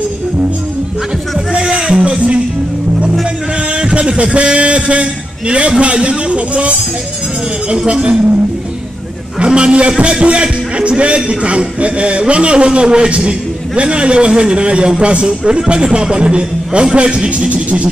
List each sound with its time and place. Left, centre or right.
1.6 s a sound: right
2.0 s music: right
3.7 s music: right
4.2 s speech: right
9.4 s speech: right